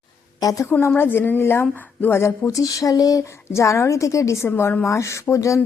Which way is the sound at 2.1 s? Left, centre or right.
Left.